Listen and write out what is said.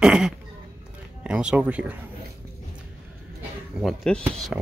And what's over here? I want this. I